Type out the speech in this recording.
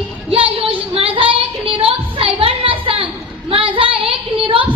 या माझा एक निरोप साहेबांना सांग, माझा एक निरोप.